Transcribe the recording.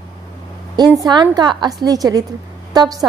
इंसान का असली चरित्र तब।